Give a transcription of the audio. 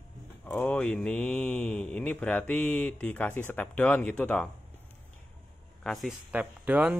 Oh, ini berarti dikasih step down gitu toh. Kasih step down.